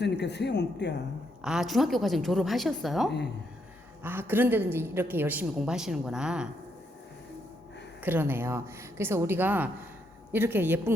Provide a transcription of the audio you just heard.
그러니까 소용없대야. 아, 중학교 과정 졸업하셨어요? 예. 아, 그런데도 이제 이렇게 열심히 공부하시는구나. 그러네요. 그래서 우리가 이렇게 예쁜